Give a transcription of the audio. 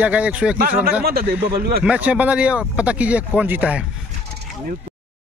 गया 131 रन का। मैच में बना लिए, पता कीजिए कौन जीता है।